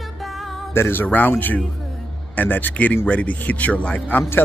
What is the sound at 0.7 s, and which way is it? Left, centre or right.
Speech, left.